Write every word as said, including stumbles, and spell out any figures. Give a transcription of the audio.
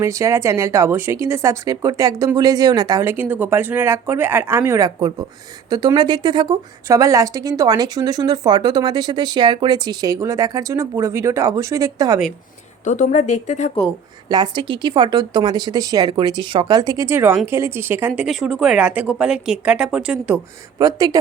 Share আর চ্যানেলটা অবশ্যই কিন্তু সাবস্ক্রাইব করতে একদম ভুলে যেও না, তাহলে কিন্তু গোপাল সোনা রাগ করবে আর আমিও রাগ করবো। তো তোমরা দেখতে থাকো, সবার লাস্টে কিন্তু অনেক সুন্দর সুন্দর ফটো তোমাদের সাথে শেয়ার করেছি, সেইগুলো দেখার জন্য পুরো ভিডিওটা অবশ্যই দেখতে হবে। তো তোমরা দেখতে থাকো লাস্টে কী কী ফটো তোমাদের সাথে শেয়ার করেছি। সকাল থেকে যে রং খেলেছি সেখান থেকে শুরু করে রাতে গোপালের কেক কাটা পর্যন্ত প্রত্যেকটা।